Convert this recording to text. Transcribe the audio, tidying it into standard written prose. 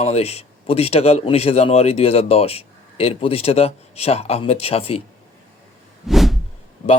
বাংলাদেশ। প্রতিষ্ঠাকাল 19শে জানুয়ারি 2010। এর প্রতিষ্ঠাতা শাহ আহমেদ শাফি।